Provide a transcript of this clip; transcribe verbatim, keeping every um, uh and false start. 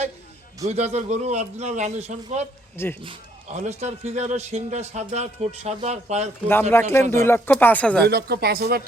দুই দাঁতের গরু, অরিজিনাল রানী শঙ্কর। জি। হলস্টার ফিজারের শিংটা সাদা, ঠোঁট সাদা, পায়ের খুর চারটা দাম রাখলেন দুই সাদা। লক্ষ পাঁচ হাজার। দুই লক্ষ পাঁচ হাজার।